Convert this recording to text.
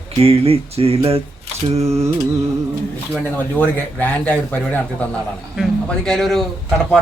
കിളിച്ചിലച്ചു. എനിക്ക് വേണ്ടി വലിയൊരു ഗ്രാൻഡായ ഒരു പരിപാടി നടത്തി തന്ന ആളാണ്. അപ്പോൾ എനിക്കതിലൊരു കടപ്പാട്.